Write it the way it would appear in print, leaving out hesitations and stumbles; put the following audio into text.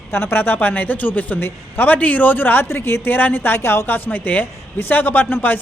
తన ప్రతాపాన్ని అయితే చూపిస్తుంది. కాబట్టి ఈరోజు రాత్రికి తీరాన్ని తాకే అవకాశం అయితే విశాఖపట్నం